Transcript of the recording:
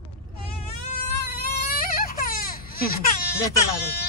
ले तो लागल।